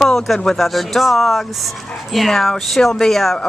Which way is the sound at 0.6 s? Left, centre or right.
Centre.